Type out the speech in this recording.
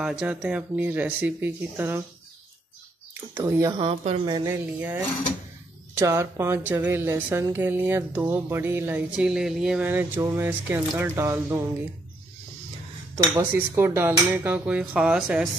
आ जाते हैं अपनी रेसिपी की तरफ। तो यहाँ पर मैंने लिया है 4-5 जवे लहसुन के लिए, 2 बड़ी इलायची ले लिए मैंने, जो मैं इसके अंदर डाल दूँगी। तो बस इसको डालने का कोई ख़ास ऐसा।